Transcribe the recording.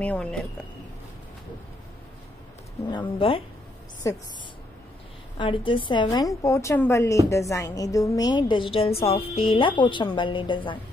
ஒன்று இருக்கு. நம்பர் 6. அடுத்து 7 போச்சம்பள்ளி டிசைன். இதுவுமே டிஜிட்டல் சாஃப்டியில் போச்சம்பள்ளி டிசைன்.